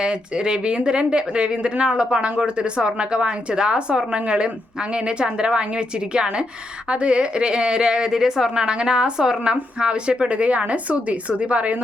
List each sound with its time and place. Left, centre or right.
0.0 s speech: right